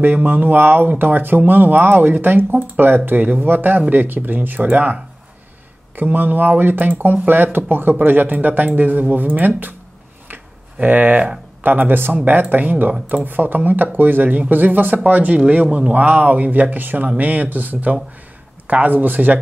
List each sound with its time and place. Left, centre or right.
0.0 s speech: right
5.9 s speech: right
10.2 s a sound: right
12.3 s speech: right